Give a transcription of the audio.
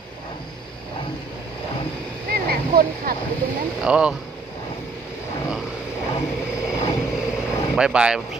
นั่นน่ะคนขับอยู่ตรงนั้น โอ้ bye bye.